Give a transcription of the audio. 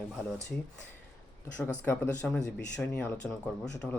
ভালো আছি। দর্শক, আজকে আপনাদের সামনে যে বিষয় নিয়ে আলোচনা করব সেটা হলো